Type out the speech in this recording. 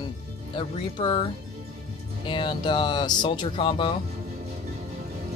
A Reaper and Soldier combo.